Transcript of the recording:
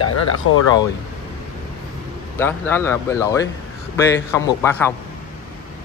Nó đã khô rồi. Đó, đó là lỗi B0130.